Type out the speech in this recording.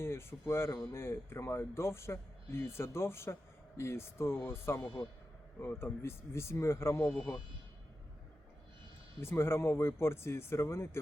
Шупуери, вони тримають довше, льються довше, і з того самого там 8-грамової порції сировини ти